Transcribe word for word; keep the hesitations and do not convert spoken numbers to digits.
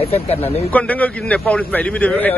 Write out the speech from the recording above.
Ay fenkat na. Kon da nga gis ne Pawlish Mbaye li muy def ay.